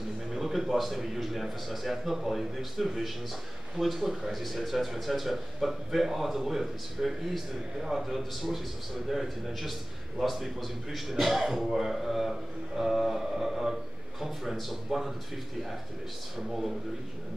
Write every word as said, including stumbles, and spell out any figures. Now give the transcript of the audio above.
I mean, when we look at Bosnia, we usually emphasize ethnopolitics, divisions, political crisis, et cetera, et cetera. But where are the loyalties? Where is the, where are the, the sources of solidarity? And I just last week was in Pristina for uh, uh, a conference of one hundred fifty activists from all over the region. And